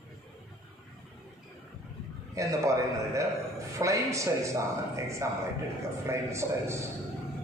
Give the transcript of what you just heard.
എന്ന് പറയുന്നതിൽ flame cells ആണ് എക്സാമ്പിളായിട്ട് എടുക്കുക. Flame cells.